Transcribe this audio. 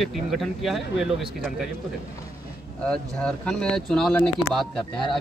Team गठन किया है, वे लोग इसकी जानकारी आपको देंगे। झारखंड में चुनाव लड़ने की बात करते हैं।